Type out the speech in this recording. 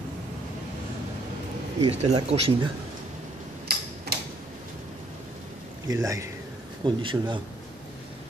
Y esta es la cocina. Y el aire acondicionado.